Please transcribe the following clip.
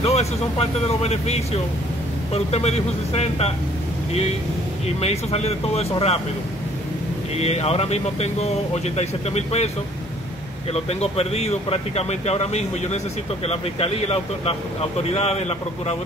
No, esos son parte de los beneficios, pero usted me dijo 60 y me hizo salir de todo eso rápido. Y ahora mismo tengo 87,000 pesos, que lo tengo perdido prácticamente ahora mismo. Y yo necesito que la fiscalía, las autoridades, la procuraduría.